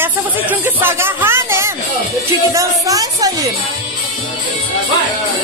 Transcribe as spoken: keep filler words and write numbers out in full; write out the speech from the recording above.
Essa você tinha que se agarrar, né? Tinha que dançar isso aí. Vai!